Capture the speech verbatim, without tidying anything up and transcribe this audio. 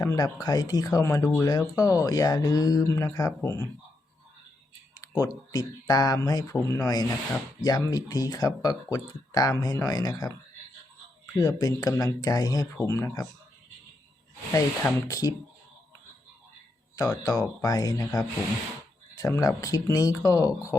สำหรับใครที่เข้ามาดูแล้วก็อย่าลืมนะครับผม กดติดตามให้ผมหน่อยนะครับ ย้ำอีกทีครับว่ากดติดตามให้หน่อยนะครับ เพื่อเป็นกำลังใจให้ผมนะครับ ได้ทำคลิป ต่อๆไปนะครับผม สำหรับคลิปนี้ก็ขอ